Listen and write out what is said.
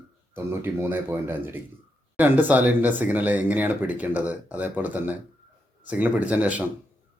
93.5 degree. രണ്ട് സാറ്റലൈറ്റിന്റെ signal എങ്ങനെയാണ് പിടിക്കേണ്ടത്, അതേപോലെ തന്നെ സിഗ്നൽ പിടിച്ചതിന് ശേഷം.